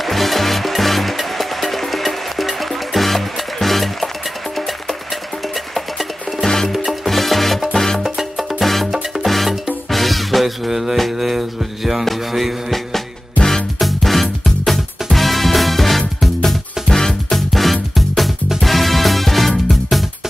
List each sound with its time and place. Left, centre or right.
0.0 s music: centre
6.4 s music: centre
7.1 s music: centre
7.7 s music: centre
8.0 s music: centre
13.7 s music: centre
16.4 s music: centre
17.5 s music: centre